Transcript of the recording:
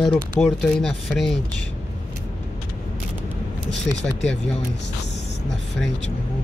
Aeroporto aí na frente. Não sei se vai ter aviões na frente, mas vamos.